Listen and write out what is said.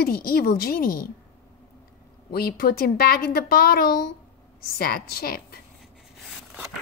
The evil genie. "We put him back in the bottle," said Chip.